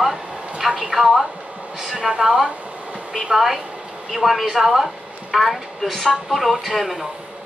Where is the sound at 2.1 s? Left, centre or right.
Right.